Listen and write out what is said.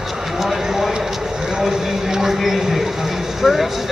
You want to join? We always need more guinea pigs. I mean, Birds.